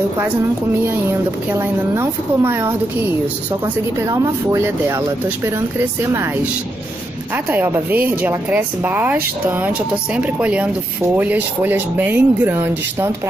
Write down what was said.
Eu quase não comi ainda, porque ela ainda não ficou maior do que isso. Só consegui pegar uma folha dela. Tô esperando crescer mais. A taioba verde, ela cresce bastante. Eu tô sempre colhendo folhas, folhas bem grandes, tanto para